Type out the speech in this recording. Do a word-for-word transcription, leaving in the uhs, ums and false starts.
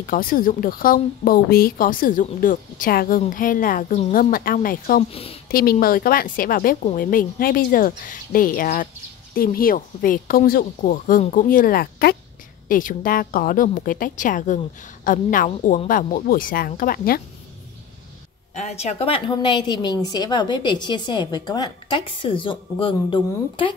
Có sử dụng được không? Bầu bí có sử dụng được trà gừng hay là gừng ngâm mật ong này không? Thì mình mời các bạn sẽ vào bếp cùng với mình ngay bây giờ để uh, tìm hiểu về công dụng của gừng cũng như là cách để chúng ta có được một cái tách trà gừng ấm nóng uống vào mỗi buổi sáng các bạn nhé. À, chào các bạn, hôm nay thì mình sẽ vào bếp để chia sẻ với các bạn cách sử dụng gừng đúng cách.